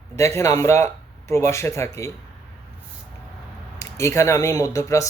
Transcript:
দেখেন, আমরা প্রবাসে থাকি, এখানে আমি মধ্যপ্রাচ্য।